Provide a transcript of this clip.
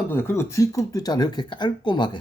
그리고 D급도 있잖아요. 이렇게 깔끔하게.